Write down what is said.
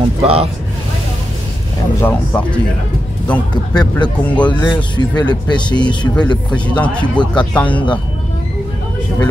On part et nous allons partir. Donc, peuple congolais, suivez le PCI, suivez le président Kibwe Katanga. Suivez.